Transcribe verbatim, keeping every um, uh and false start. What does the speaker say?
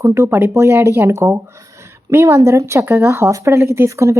కుంటూ పడిపోయాడు అనుకో, మేమందరం చక్కగా హాస్పిటల్కి తీసుకుని.